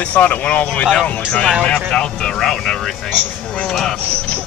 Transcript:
I thought it went all the way down. Like I had mapped out the route and everything before we left.